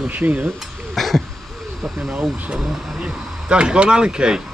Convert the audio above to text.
Machine it. Stuck in a hole somewhere. Dad, you got an Allen key?